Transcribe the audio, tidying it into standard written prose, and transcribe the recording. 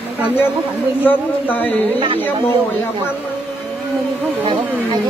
Nhân dân Tày mọi văn.